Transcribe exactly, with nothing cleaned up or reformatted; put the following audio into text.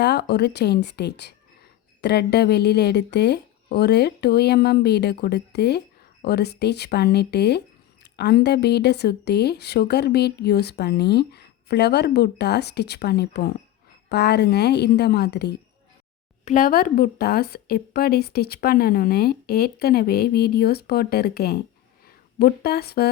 ஒரு chain stitch. த்ரெட்டை வெளியில் எடுத்து ஒரு டூ எம்எம் பீடை கொடுத்து ஒரு ஸ்டிச் பண்ணிவிட்டு அந்த பீடை சுற்றி sugar beat use பண்ணி ஃப்ளவர் புட்டா ஸ்டிச் பண்ணிப்போம். பாருங்கள், இந்த மாதிரி ஃப்ளவர் புட்டாஸ் எப்படி ஸ்டிச் பண்ணணும்னு ஏற்கனவே வீடியோஸ் போட்டிருக்கேன். புட்டாஸ்.